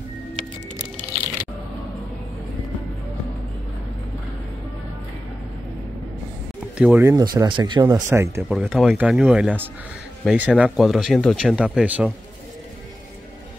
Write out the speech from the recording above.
Estoy volviendo hacia la sección de aceite porque estaba en Cañuelas. Me dicen a 480 pesos.